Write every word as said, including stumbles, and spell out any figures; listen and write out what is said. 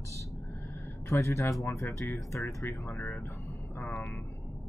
twenty-two times one fifty, thirty-three hundred. Um,